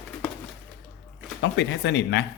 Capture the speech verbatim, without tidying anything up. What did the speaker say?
ต้องปิดให้สนิทนะ